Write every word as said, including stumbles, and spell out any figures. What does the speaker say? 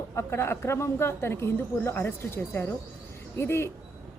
అక్కడ అక్రమంగా తనకి హిందూపూర్లో అరెస్టు చేశారు. ఇది.